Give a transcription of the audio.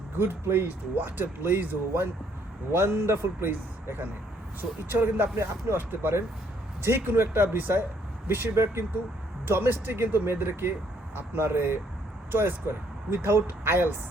Good place, what a place, one wonderful place এখানে। So ইচ্ছা হলে কিন্তু আপনিও আসতে পারেন যে কোনো একটা বিষয়। বেশিরভাগ কিন্তু ডোমেস্টিক কিন্তু মেয়েদেরকে আপনার চয়েস করে উইথাউট আইএলস।